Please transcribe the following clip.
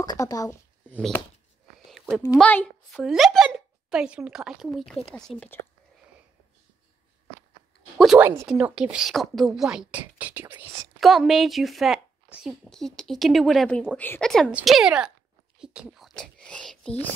About me. With my flippin' face on the car, I can recreate that same picture. Which one did not give Scott the right to do this? Scott made you fat. He can do whatever he wants. Let's end this. Shut up. He cannot. These.